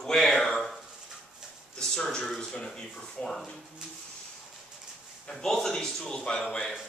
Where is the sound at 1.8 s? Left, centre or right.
Centre.